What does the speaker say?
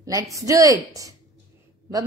Let's do it.